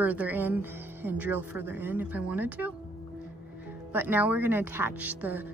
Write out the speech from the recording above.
Further in and drill further in if I wanted to. But now we're gonna attach the